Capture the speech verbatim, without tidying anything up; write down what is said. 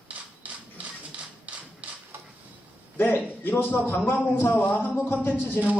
네, 이로써 관광공사와 한국컨텐츠진흥원